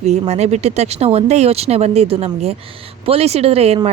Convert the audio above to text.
ಮನೆ ಬಿಟ್ಟಿದ ತಕ್ಷಣ ಒಂದೇ ಯೋಚನೆ ಬಂದಿದ್ದು ನಮಗೆ, ಪೊಲೀಸ್ ಹಿಡಿದ್ರೆ ಏನು.